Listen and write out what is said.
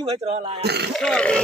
होइत रहल।